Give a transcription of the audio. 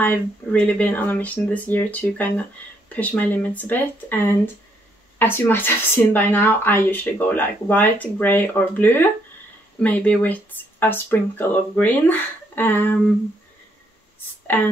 I've really been on a mission this year to kind of push my limits a bit, and as you might have seen by now, I usually go like white, gray or blue, maybe with a sprinkle of green. And